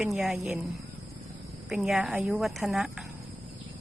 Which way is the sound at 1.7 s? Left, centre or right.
Centre.